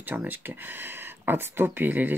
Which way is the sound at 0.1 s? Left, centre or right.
Right.